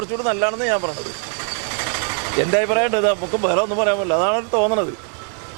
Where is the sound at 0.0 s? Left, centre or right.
Right.